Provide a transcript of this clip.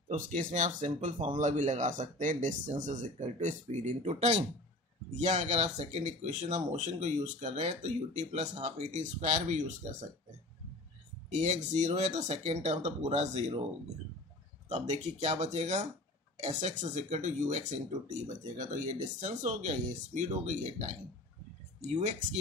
तो उस केस में आप सिंपल फॉर्मूला भी लगा सकते हैं, distance is equal to speed into time. या अगर आप second equation of motion को यूज़ कर रहे हैं तो u t plus half a t square भी यूज़ कर सकते हैं। ए एक्स ज़ीरो है तो सेकेंड टर्म तो पूरा ज़ीरो हो गया। तो अब देखिए क्या बचेगा, s x is equal to u x into t बचेगा। तो ये डिस्टेंस हो गया, ये स्पीड हो गई, ये time. You x की।